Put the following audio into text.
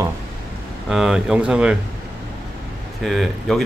영상을 이렇게 여기.